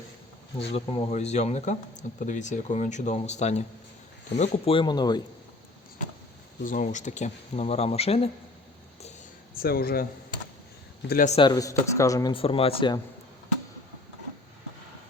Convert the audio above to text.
За допомогою зйомника, от подивіться, в якому він чудовому стані, то ми купуємо новий. Знову ж таки, номера машини. Це вже для сервісу, так скажемо, інформація.